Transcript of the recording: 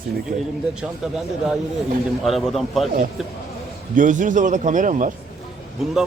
Çünkü elimde çanta, ben de daha yeni indim arabadan, park ettim. Gözünüzde burada kamera mı var? Bunda.